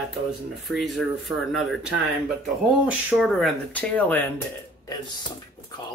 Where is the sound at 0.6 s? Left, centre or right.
Centre.